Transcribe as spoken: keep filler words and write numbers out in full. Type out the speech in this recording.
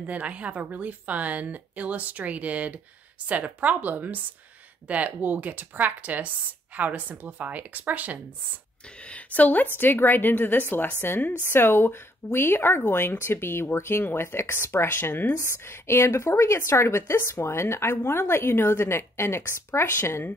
And then I have a really fun illustrated set of problems that we'll get to practice how to simplify expressions. So let's dig right into this lesson. So we are going to be working with expressions. And before we get started with this one, I want to let you know that an expression